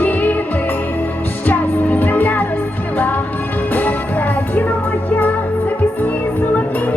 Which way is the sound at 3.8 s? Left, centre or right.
Left.